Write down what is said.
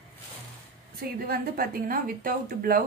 So இது வந்து பார்த்தீங்கன்னா வித்தவுட் பிளவுஸ்.